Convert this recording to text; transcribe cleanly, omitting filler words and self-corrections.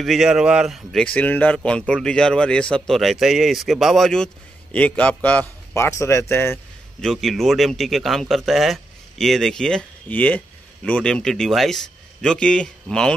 Reservoir, brake cylinder, control reservoir, ये सब तो रहता ही है। इसके बावजूद एक आपका पार्ट्स रहता है जो कि लोड एम्प्टी के काम करता है। ये देखिए, ये load empty device जो कि माउंट।